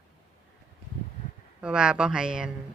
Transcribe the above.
เพราะว่าบ่ให้